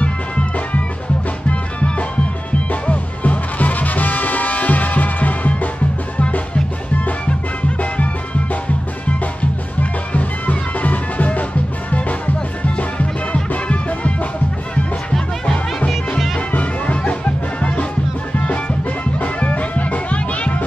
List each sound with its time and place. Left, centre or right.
1.5 s music: left
9.4 s music: left
12.6 s music: left
15.1 s music: centre
16.5 s music: left
19.1 s music: left